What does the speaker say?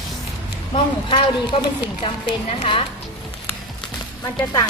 หม้อหุงข้าวดีก็เป็นสิ่งจำเป็นนะคะ มันจะต่าง